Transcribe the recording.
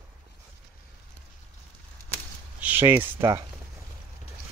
Šesta.